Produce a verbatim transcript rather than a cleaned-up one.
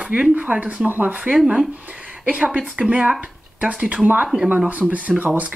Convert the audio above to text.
Auf jeden Fall das nochmal filmen. Ich habe jetzt gemerkt, dass die Tomaten immer noch so ein bisschen rausgehen.